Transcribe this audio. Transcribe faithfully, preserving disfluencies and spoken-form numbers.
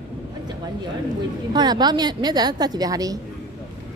好啦，无明明仔载带一个予你。